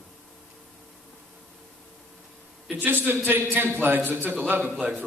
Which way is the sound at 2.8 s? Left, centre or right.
Right.